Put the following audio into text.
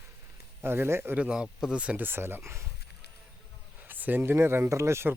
അകലെ ഒരു 40 സെൻറ്റ് സ്ഥലം. സെൻറ്റിന് 2.5 ലക്ഷം.